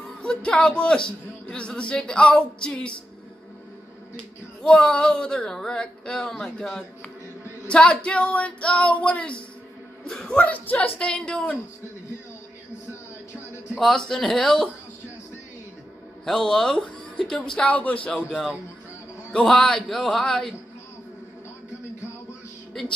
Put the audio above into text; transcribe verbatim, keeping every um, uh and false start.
Look, Kyle Busch. He does the same thing. Oh, jeez. Whoa, they're gonna wreck. Oh, my God. Todd Gilliland. Oh, what is... What is Chastain doing? Austin Hill? Hello? Here comes Kyle Busch. Oh, no. Go high, go high.